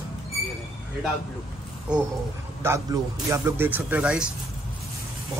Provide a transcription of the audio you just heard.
ये dark blue. ओहो dark blue, ये आप लोग देख सकते हो गाइस।